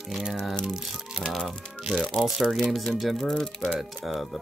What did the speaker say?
And the All-Star game is in Denver, but the